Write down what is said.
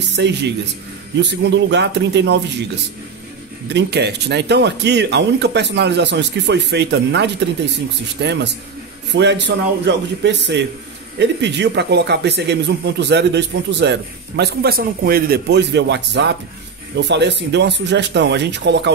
6 GB. E o segundo lugar, 39 GB. Dreamcast, né? Então aqui a única personalização que foi feita na de 35 sistemas foi adicionar os jogos de PC. Ele pediu para colocar PC Games 1.0 e 2.0, mas conversando com ele depois via WhatsApp, eu falei assim, deu uma sugestão, a gente colocar